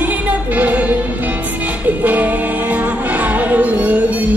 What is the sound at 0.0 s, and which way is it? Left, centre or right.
Music, right.